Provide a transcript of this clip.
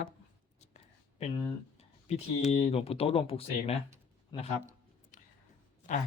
เป็นพิธีหลวงปู่โต๊ะรวมปลุกเสกนะครับ